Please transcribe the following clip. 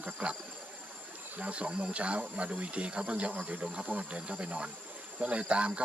ก็กลับ แล้ว2 โมงเช้ามาดูอีกทีเขาเพิ่งจะออกจากดงข้าวโพดเดินเข้าไปนอน ก็เลยตามเข้า